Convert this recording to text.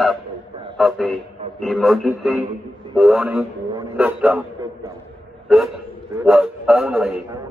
Of the emergency warning system. This was only.